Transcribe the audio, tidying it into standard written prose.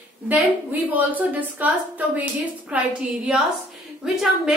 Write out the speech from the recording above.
Then we've also discussed the various criteria which are met.